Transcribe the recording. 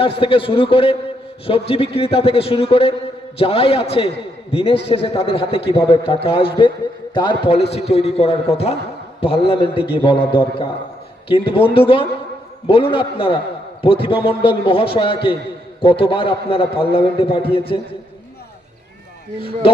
থেকে শুরু করে সবজি বিক্রেতা থেকে শুরু করে যারাই আছে, দিনের শেষে তাদের হাতে কিভাবে টাকা আসবে তার পলিসি তৈরি করার কথা পার্লামেন্টে গিয়ে বলা দরকার। কিন্তু বন্ধুগণ, বলুন আপনারা, প্রতিভা মণ্ডল মহাশয়াকে কতবার আপনারা পার্লামেন্টে পাঠিয়েছেন?